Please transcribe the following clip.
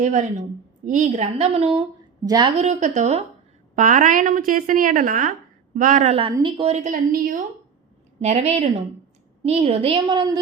చేయవలెను. ఈ గ్రంథమును జాగరూకతో పారాయణము చేసిన ఎడల వారల అన్ని కోరికలన్నీ నెరవేరును. నీ హృదయమునందు.